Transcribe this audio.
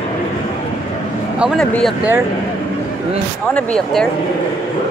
I want to be up there. I want to be up there.